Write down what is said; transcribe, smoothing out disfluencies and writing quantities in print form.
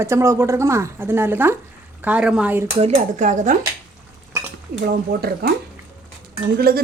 பச்சை மிளகா போட்டிருக்கோமா, அதனால தான் காரமாக இருக்கும் இல்லையா, அதுக்காக தான் இவ்வளவும் போட்டிருக்கோம். உங்களுக்கு.